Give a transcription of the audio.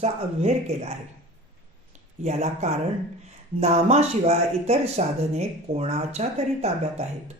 अव्हेर केला आहे. याला कारण नामाशिवाय इतर साधने कोणाच्या तरी ताब्यात आहेत.